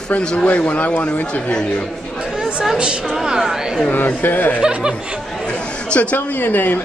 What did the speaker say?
Friends away when I want to interview you? Because I'm shy. Okay. So tell me your name.